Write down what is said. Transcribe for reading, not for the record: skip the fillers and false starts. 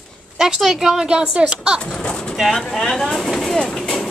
Actually, going downstairs up. Down and up? Yeah.